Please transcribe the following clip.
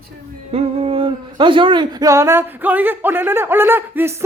Ah, sorry.